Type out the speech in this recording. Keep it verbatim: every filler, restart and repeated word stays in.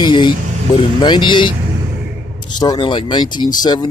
But in ninety-eight, starting in like nineteen seventy.